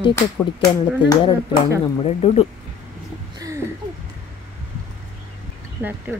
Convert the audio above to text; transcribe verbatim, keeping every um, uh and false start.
ഒക്കെ കുടിക്കാനുള്ള തയ്യാറെടുപ്പിലാണ് നമ്മുടെ ഡുഡു. ലാക്ടോ.